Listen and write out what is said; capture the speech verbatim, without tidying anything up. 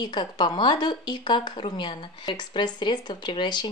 И как помаду, и как румяна. Экспресс-средство превращения.